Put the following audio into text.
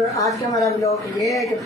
आज का हमारा व्लॉग ये है कि।